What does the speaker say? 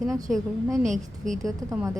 সেগুলো না নেক্সট ভিডিওতে তোমাদের।